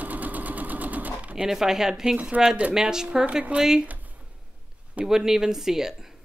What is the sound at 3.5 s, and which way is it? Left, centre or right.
Speech, right.